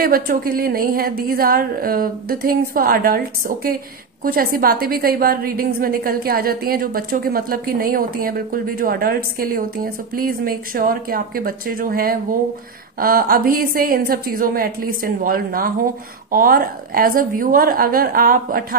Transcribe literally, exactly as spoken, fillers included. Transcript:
बच्चों के लिए नहीं है, these are the things for adults, okay. कुछ ऐसी बातें भी कई बार रीडिंग्स में निकल के आ जाती हैं जो बच्चों के मतलब की नहीं होती हैं बिल्कुल भी, जो अडल्ट्स के लिए होती हैं। So please make sure कि आपके बच्चे जो हैं वो अभी से इन सब चीजों में at least involve ना हो। और as a viewer अगर आप अठारह।